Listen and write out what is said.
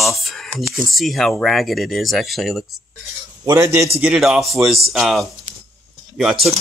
Off, and you can see how ragged it is. Actually, it looks. What I did to get it off was, I took